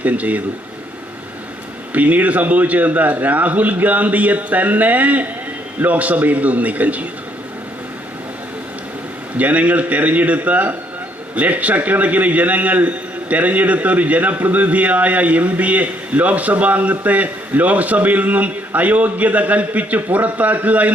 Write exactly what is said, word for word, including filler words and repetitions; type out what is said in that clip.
ചെയ്തു. പിന്നീട് സംഭവിച്ചത് എന്താ? രാഹുൽ ഗാന്ധിയെ തന്നെ ലോക്സഭയിൽ നിന്ന് നീക്കം ചെയ്തു. ജനങ്ങൾ തെരഞ്ഞെടുത്ത, ലക്ഷക്കണക്കിന് ജനങ്ങൾ തെരഞ്ഞെടുത്ത ഒരു ജനപ്രതിനിധിയായ എം പിയെ, ലോക്സഭാംഗത്തെ ലോക്സഭയിൽ നിന്നും അയോഗ്യത കൽപ്പിച്ച് പുറത്താക്കുക.